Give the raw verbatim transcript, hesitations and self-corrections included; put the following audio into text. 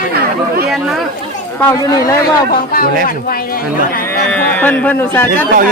เทียนเนาะเป่าอยู่นี่เลยบ่ หมดแล้ว เพิ่นเพิ่นอุตส่าห์จัด เป่า